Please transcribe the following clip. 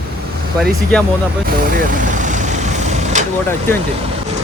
പരീക്ഷിക്കാൻ പോകുന്നത്. അപ്പോൾ ലോറി വരുന്നുണ്ട്, ഇത് പോട്ടെ, ഒറ്റ മിനിറ്റ്.